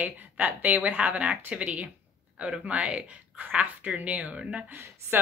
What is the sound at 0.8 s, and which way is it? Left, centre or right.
A woman's voice, right.